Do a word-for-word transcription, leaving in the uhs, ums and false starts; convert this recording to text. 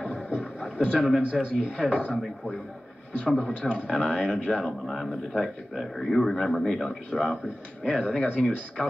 The gentleman says he has something for you. He's from the hotel. And I ain't a gentleman. I'm the detective there. You remember me, don't you, Sir Alfred? Yes, I think I've seen you scout.